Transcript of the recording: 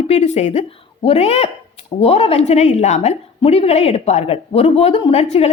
மதிப்பீடு செய்து ஒரே ஓர வஞ்சனை இல்லாமல் முடிவுகளை எடுப்பார்கள். ஒருபோதும் உணர்ச்சிகள்.